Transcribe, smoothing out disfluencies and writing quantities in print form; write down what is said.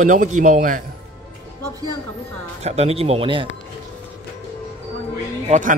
นกไปกี่โมงอ่ะ รอบเที่ยงครับลูกค้า ตอนนี้กี่โมงวะเนี่ย อ๋อทัน